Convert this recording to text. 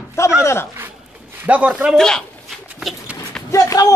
Taa magasin la. D'accord, karamɔgɔ. Cɛ karamɔgɔ.